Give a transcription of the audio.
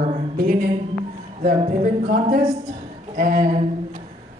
Being in the pivot contest and.